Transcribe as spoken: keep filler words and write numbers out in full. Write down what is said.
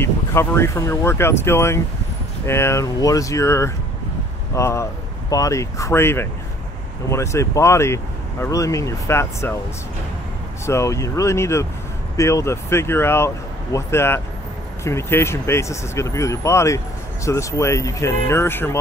Recovery from your workouts going, and what is your uh, body craving? And when I say body, I really mean your fat cells. So you really need to be able to figure out what that communication basis is gonna be with your body, so this way you can nourish your muscles.